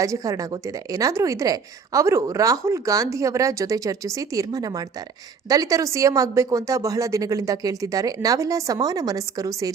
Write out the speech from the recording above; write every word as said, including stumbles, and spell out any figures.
ರಾಜಕಾರಣ ಗೊತ್ತಿದೆ. ಏನಾದರೂ ಇದ್ರೆ ಅವರು ರಾಹುಲ್ ಗಾಂಧಿಯವರ ಜೊತೆ ಚರ್ಚಿಸಿ ತೀರ್ಮಾನ ಮಾಡ್ತಾರೆ. ದಲಿತರು ಸಿಎಂ ಆಗಬೇಕು ಅಂತ ಬಹಳ ದಿನಗಳಿಂದ ಕೇಳ್ತಿದ್ದಾರೆ. ನಾವೆಲ್ಲ ಸಮಾನ ಮನಸ್ಕರು ಸೇರಿ.